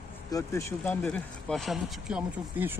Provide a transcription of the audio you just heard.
4-5 yıldan beri bahçemde çıkıyor ama çok değil şu.